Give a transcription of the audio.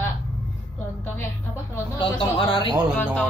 Lontong ya? Apa? Lontong, apa soto? Lontong Orari. Oh, lontong.